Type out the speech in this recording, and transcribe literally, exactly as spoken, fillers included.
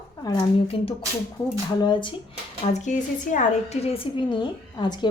আর আমিও কিন্তু খুব খুব ভালো আছি। আজকে এসেছি আরেকটি রেসিপি নিয়ে। আজকে।